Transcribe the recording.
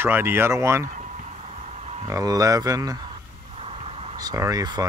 Try the other one. 11. Sorry if